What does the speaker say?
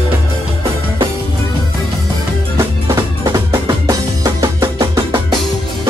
(no speech)